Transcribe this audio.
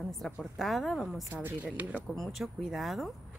Nuestra portada, vamos a abrir el libro con mucho cuidado.